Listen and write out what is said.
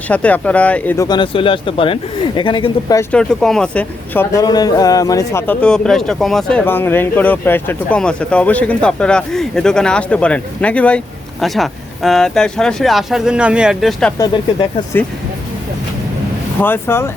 সাথে আপনারা এই দোকানে চলে আসতে পারেন। এখানে কিন্তু প্রাইসটা একটু কম আছে, সব ধরনের মানে ছাতাতেও প্রাইসটা কম আছে এবং রেইনকোটেও প্রাইসটা একটু কম আছে। তো অবশ্যই কিন্তু আপনারা এই দোকানে আসতে পারেন, নাকি ভাই? আচ্ছা, তাই সরাসরি আসার জন্য আমি অ্যাড্রেসটা আপনাদেরকে দেখাচ্ছি। ফয়সাল।